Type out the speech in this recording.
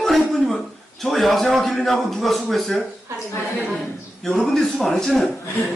얼마나 이쁜지 저 야생화 길르냐고 누가 수고했어요? 여러분들이 수고 안 했잖아요.